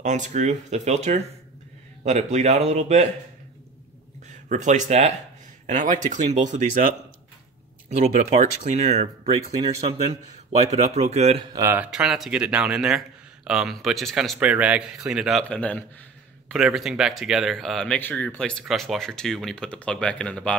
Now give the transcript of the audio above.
Unscrew the filter, let it bleed out a little bit, replace that. And I like to clean both of these up. A little bit of parts cleaner or brake cleaner or something. Wipe it up real good. Try not to get it down in there, but just kind of spray a rag, clean it up, and then put everything back together. Make sure you replace the crush washer too when you put the plug back in the bottom.